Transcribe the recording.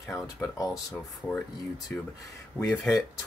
Account, but also for YouTube. We have hit